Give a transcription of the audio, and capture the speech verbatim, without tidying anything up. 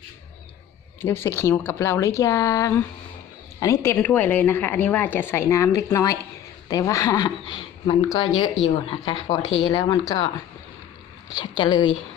รู้สึกหิวกับเราหรือยัง อันนี้เต็มถ้วยเลยนะคะ อันนี้ว่าจะใส่น้ำเล็กน้อย แต่ว่า มันก็เยอะอยู่นะคะ พอเทแล้วมันก็ ชักจะเลย